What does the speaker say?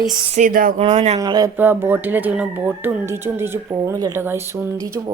ഇതാക്കണോ, ഞങ്ങളിപ്പോൾ ബോട്ടിലെത്തിക്കണു. ബോട്ട് ഉന്തിച്ച് ഉന്തിച്ച് പോകണില്ല കേട്ടോ ഗൈസ്, ഉന്തിച്ച്.